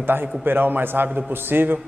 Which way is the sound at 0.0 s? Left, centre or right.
Right.